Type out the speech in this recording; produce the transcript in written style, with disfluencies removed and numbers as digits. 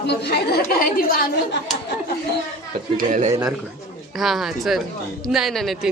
मग फायदा काय दिवा आणून? पत्ती घ्यायला येणार कोण? हा, चल. नाही नाही नाही.